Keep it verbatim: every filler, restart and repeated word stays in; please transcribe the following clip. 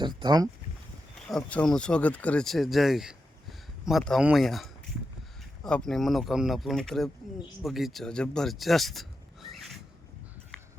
ધામ આપ સૌનું સ્વાગત કરે છે. જય માતા ઉમૈયા, આપની મનોકામના પૂર્ણ કરે. બગીચો જબરજસ્ત.